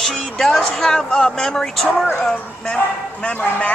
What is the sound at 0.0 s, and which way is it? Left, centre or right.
Speech, centre.